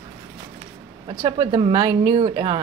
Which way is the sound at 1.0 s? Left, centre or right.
Right.